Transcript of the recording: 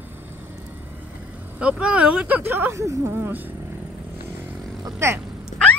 옆에는 여기 딱 튀어나온 거. 어때? 아!